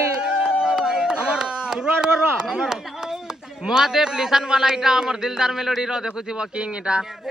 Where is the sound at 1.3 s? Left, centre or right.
Right.